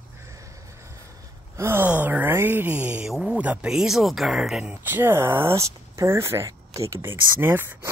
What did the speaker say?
Alrighty. Ooh, the basil garden. Just perfect. Take a big sniff.